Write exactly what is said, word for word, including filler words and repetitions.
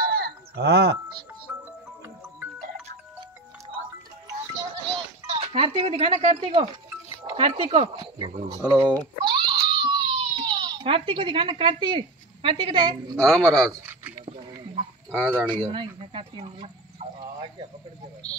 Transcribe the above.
हाँ। कार्तिक को दिखाना, कार्तिक को, कार्तिक को। हेलो। कार्तिक को दिखाना, कार्तिक, कार्तिक है। हाँ महाराज, हाँ जान गया। कार्तिक।